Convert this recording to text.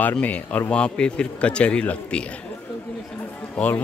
में, और वहाँ पे फिर कचहरी लगती है। और।